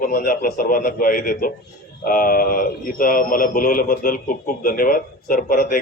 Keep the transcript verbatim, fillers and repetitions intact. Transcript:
पण म्हणजे आपल्या सर्वांना ग्वाही देतो. अं, इथं मला बोलवल्याबद्दल खूप खूप धन्यवाद सर. परत एक.